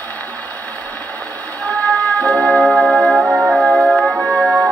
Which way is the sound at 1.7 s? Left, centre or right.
Left.